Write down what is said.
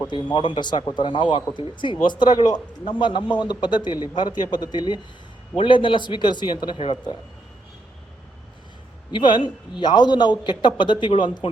ಹಾಕೋತೀವಿ, modern dress ಹಾಕೋತಾರೆ, ನಾವು ಹಾಕೋತೀವಿ. C, ವಸ್ತ್ರಗಳು ನಮ್ಮ ನಮ್ಮ ಒಂದು ಪದ್ಧತಿಯಲ್ಲಿ, ಭಾರತೀಯ ಪದ್ಧತಿಯಲ್ಲಿ ಒಳ್ಳೆಯದನ್ನೆಲ್ಲ ಸ್ವೀಕರಿಸಿ ಅಂತಲೇ ಹೇಳುತ್ತೆ. ಇವನ್ ಯಾವುದು ನಾವು ಕೆಟ್ಟ ಪದ್ಧತಿಗಳು ಅಂದ್ಕೊಂಡು.